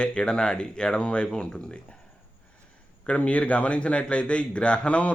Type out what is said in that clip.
ఇడనాడి ఎడమ వైపు ఉంటుంది. ఇక్కడ మీరు గమనించినట్లయితే ఈ గ్రహణం